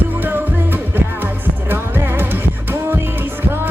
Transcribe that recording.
Którą wybrać stronę. Mówili.